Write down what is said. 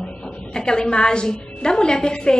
Aquela imagem da mulher perfeita.